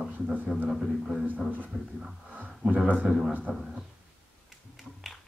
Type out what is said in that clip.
Presentación de la película y de esta retrospectiva. Muchas gracias y buenas tardes.